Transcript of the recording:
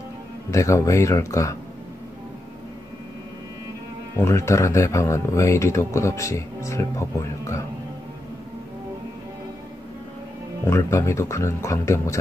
내가 왜 이럴까? 오늘따라 내 방은 왜 이리도 끝없이 슬퍼 보일까? 오늘 밤에도 그는 광대 모자.